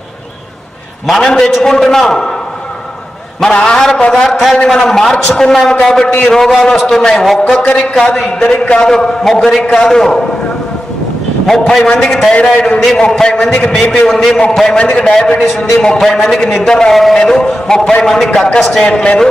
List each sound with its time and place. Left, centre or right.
1.0 s a man's voice: centre
3.4 s a man's voice: centre
7.5 s a man's voice: centre
11.4 s a man's voice: centre
13.9 s a man's voice: centre
14.8 s a man's voice: left; by 18.9 s centre
18.9 s a man's voice: centre